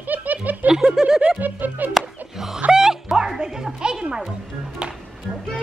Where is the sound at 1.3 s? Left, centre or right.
Right.